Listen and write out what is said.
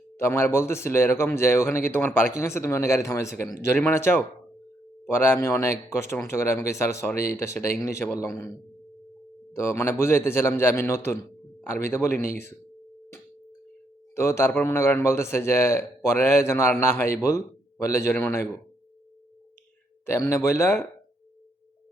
তো আমার বলতেছিল এরকম যে ওখানে কি তোমার পার্কিং আছে, তুমি অনেক গাড়ি থামাইছো কেন, জরিমানা চাও? পরে আমি অনেক কষ্ট মষ্ট করে আমি কই স্যার সরি, এটা সেটা ইংলিশে বললাম। তো মানে বুঝাইতেছিলাম যে আমি নতুন, আরবিতে বলিনি কিছু। তো তারপর মনে করেন বলতেছে যে পরে যেন আর না হয় এই ভুল, বললে জরিমানা হইব। তো এমনি বইলা।